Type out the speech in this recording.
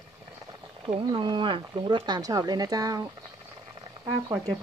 ผงนัว ปรุงรสต๋ามชอบเลยนะเจ้า ป้าก็จะ